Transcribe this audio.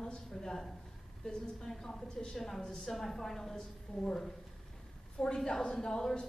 For that business plan competition. I was a semifinalist for $40,000.